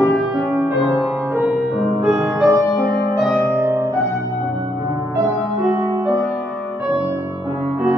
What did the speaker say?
(no speech)